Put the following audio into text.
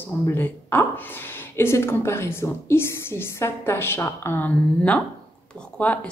Ressembler à. Et cette comparaison ici s'attache à un nain. Pourquoi?